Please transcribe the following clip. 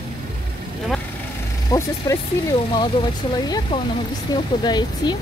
В общем, спросили у молодого человека, он нам объяснил, куда идти.